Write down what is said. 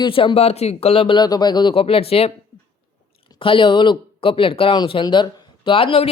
ગયું છે. બહારથી કલર બલર તો ભાઈ બધું કમ્પ્લીટ છે, ખાલી હવે ઓલું કમ્પ્લીટ કરાવવાનું છે અંદર. તો આજનો.